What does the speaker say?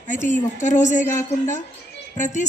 అయితే ఈ ఒక్క రోజే కాకుండా ప్రతి